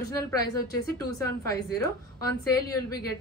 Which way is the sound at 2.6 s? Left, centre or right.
Left.